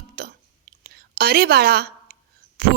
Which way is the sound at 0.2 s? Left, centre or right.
Right.